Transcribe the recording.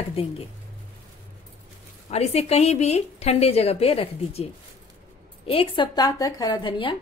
रख देंगे और इसे कहीं भी ठंडे जगह पे रख दीजिए। एक सप्ताह तक हरा धनिया